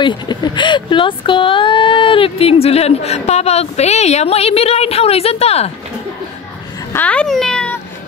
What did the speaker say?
लस्कर पिङ झुल्यो नि पापा। ए यहाँ म मेरो लाइन ठाउँ रहेछ नि त। आन्ना।